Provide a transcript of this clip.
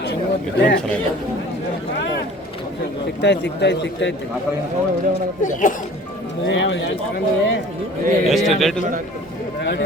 ಇದು ಒಂದು ಚೆನ್ನಾಗಿದೆ. ಸಿಗ್ತೈತೆ, ಸಿಗ್ತೈತೆ, ಸಿಗ್ತೈತೆ. ಎಷ್ಟು ರೇಟ್?